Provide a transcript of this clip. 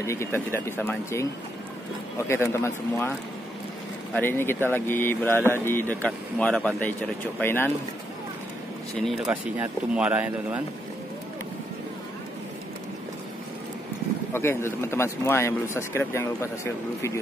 Jadi kita tidak bisa mancing. Oke teman-teman semua, hari ini kita lagi berada di dekat muara pantai Cerucuk Painan. Sini lokasinya tuh muaranya teman-teman. Oke, untuk teman-teman semua yang belum subscribe, jangan lupa subscribe dulu video.